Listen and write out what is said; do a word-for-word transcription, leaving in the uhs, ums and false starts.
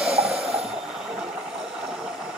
(no speech)